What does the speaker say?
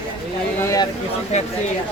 এই আর কিছু থাকছে।